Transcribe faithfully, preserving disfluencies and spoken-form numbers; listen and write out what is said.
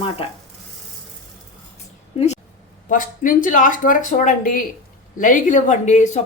మాట. ఫస్ట్ నుంచి లాస్ట్ వరకు చూడండి, లైకులు ఇవ్వండి.